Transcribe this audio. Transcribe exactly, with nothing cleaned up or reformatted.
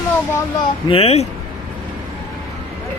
Olmalı. Ne?